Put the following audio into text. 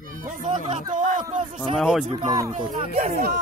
Már hagyjuk magunkat.